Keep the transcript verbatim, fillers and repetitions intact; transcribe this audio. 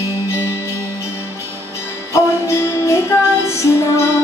On igal sõnal.